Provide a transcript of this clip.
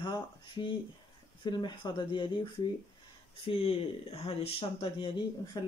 في المحفظة ديالي وفي هذه الشنطة ديالي. نخلي.